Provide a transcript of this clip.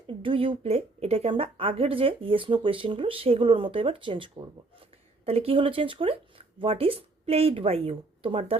Do you play, এটাকে আমরা আগের যে ইয়েস নো কোয়েশ্চেনগুলো সেগুলোর মতো এবার চেঞ্জ করব। তাহলে কি হলো চেঞ্জ করে? What is played by you, তোমার দ্বারা।